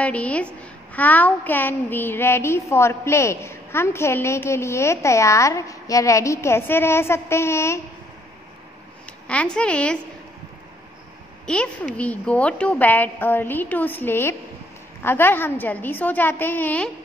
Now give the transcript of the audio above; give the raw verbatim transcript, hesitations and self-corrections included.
Is how can we ready for play? हम खेलने के लिए तैयार या रेडी कैसे रह सकते हैं? Answer is if we go to bed early to sleep, अगर हम जल्दी सो जाते हैं।